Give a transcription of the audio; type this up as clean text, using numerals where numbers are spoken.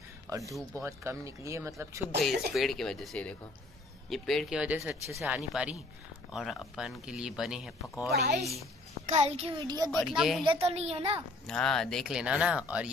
और धूप बहुत कम निकली है, मतलब छुप गई इस पेड़ की वजह से। देखो ये पेड़ की वजह से अच्छे से आ नहीं पा रही। और अपन के लिए बने हैं पकौड़े। कल की वीडियो देखना भूले तो नहीं हो ना? हाँ देख लेना ना। और।